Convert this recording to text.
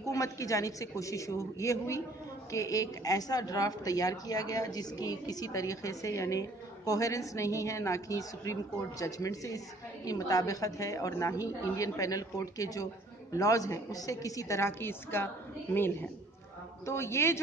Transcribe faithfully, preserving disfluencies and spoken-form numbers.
हुकूमत की जानिब से कोशिश ये हुई कि एक ऐसा ड्राफ्ट तैयार किया गया जिसकी किसी तरीक़े से यानी कोहेरेंस नहीं है, ना कि supreme court judgment से इसकी मुताबिकत है और ना ही Indian penal code के जो लॉज हैं उससे किसी तरह की इसका मेल है। तो ये जो।